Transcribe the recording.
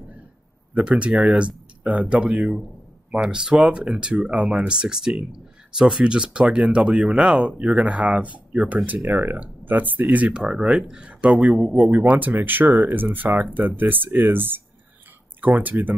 The printing area is W minus 12 into L minus 16. So if you just plug in W and L, you're going to have your printing area. That's the easy part, right? But what we want to make sure is, in fact, that this is going to be the